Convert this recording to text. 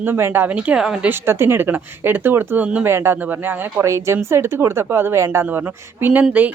വേണ്ട, അവനിക്ക് അവന്റെ ഇഷ്ടത്തിന് എടുക്കണം, എടുത്തു കൊടുത്തതൊന്നും വേണ്ട എന്ന് പറഞ്ഞു. അങ്ങനെ കുറേ ജെംസ് എടുത്ത് കൊടുത്തപ്പോൾ അത് വേണ്ടാന്ന് പറഞ്ഞു. പിന്നെ.